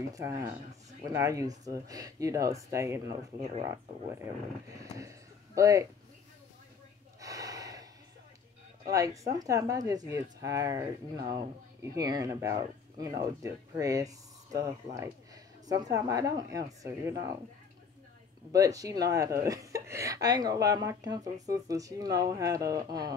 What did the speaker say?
Times when I used to, you know, stay in North Little Rock or whatever. But like sometimes I just get tired, you know, hearing about, you know, depressed stuff. Like sometimes I don't answer, you know. But she know how to, I ain't gonna lie, my counselor sister, she know how to.